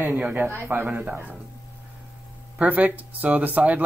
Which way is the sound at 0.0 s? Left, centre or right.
Right.